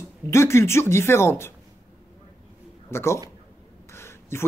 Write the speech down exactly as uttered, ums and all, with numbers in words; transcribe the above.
Deux cultures différentes. D'accord? Il faut.